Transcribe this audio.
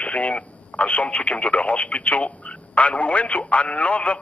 Scene, and some took him to the hospital. And we went to another